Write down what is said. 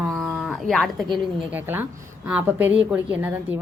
அடுத்த கேள்வி நீங்கள் கேட்கலாம். அப்போ பெரிய கோழிக்கு என்ன தான் தீவனம்?